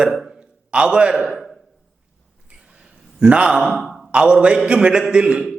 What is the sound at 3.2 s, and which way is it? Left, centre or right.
Speech, centre.